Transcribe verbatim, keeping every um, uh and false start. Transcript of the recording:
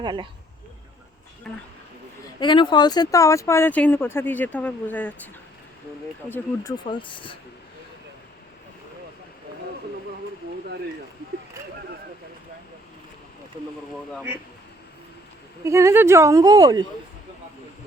গেলে। এখানে ফলসের তো আওয়াজ পাওয়া যাচ্ছে, কিন্তু কোথা দিয়ে যেতে হবে বোঝা যাচ্ছে না। এই যে হুন্ড্রু ফলস। এখানে তো জঙ্গল।